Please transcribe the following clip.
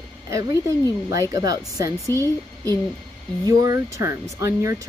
Everything you like about Scentsy in your terms, on your terms.